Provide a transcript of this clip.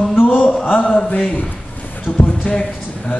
No other way to protect.